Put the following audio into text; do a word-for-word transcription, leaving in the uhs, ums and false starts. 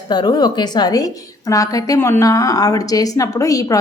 ఒకేసారి. నాకైతే మొన్న ఆవిడ చేసినప్పుడు ఈ.